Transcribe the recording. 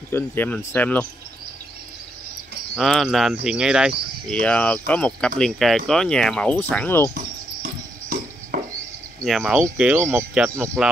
Cho anh chị em mình xem luôn. Nền thì ngay đây thì có một cặp liền kề, có nhà mẫu sẵn luôn. Nhà mẫu kiểu một trệt một lầu.